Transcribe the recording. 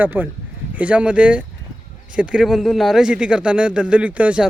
आपण ह्याच्यामध्ये शेतकरी बंधू नारळ शेती करताना दलदलयुक्त.